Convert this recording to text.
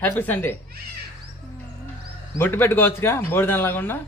Happy Sunday. బొట్టు పెట్టుకోవచ్చుగా board దాని లాగా.